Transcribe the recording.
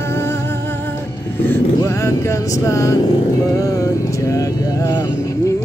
Ku akan selalu menjagamu.